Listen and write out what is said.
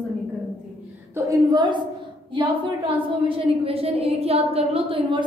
समीकरण थी। तो इनवर्स या फिर ट्रांसफॉर्मेशन इक्वेशन एक याद कर लो तो इनवर्स।